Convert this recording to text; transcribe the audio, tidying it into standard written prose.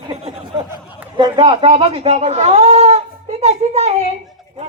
तर दाबा की दाबा. अहो, ती तशीच आहे.